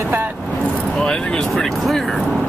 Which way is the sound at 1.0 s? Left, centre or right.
Centre.